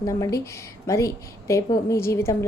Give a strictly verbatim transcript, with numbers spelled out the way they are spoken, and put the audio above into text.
మరి రేపు మీ జీవితంలో.